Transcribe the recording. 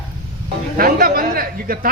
ತಂಡ ಬಂದ್ರೆ ಈಗ.